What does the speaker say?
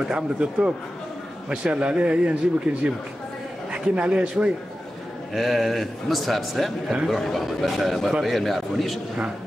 عملت الطوب ما شاء الله عليها، هي نجيبك نجيبك، حكينا عليها شوي. مصطفى عبد السلام، بروحي برشا ما يعرفونيش.